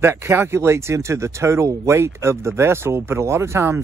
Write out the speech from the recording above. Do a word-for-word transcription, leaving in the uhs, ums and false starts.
That calculates into the total weight of the vessel, but a lot of times